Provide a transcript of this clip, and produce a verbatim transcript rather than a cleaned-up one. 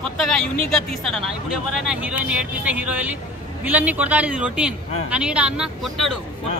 కొత్తగా యూనిక్ గా తీస్తాడన్న. ఇప్పుడు ఎవరైనా హీరోయిన్ ఏడిపిస్తే హీరో వెళ్ళి విలన్ని కొడతాడు, ఇది రొటీన్. కానీ ఈడ అన్న కొట్టడు.